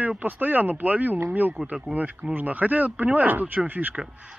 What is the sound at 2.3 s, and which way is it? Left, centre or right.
Speech, right.